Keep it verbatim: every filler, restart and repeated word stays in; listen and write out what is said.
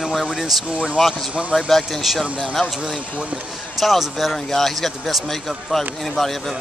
Where we didn't score, and Watkins just went right back there and shut him down. That was really important. But Tyler's a veteran guy. He's got the best makeup probably anybody I've ever